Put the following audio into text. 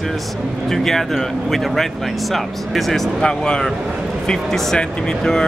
Together with the Redline subs. This is our 50 centimeter.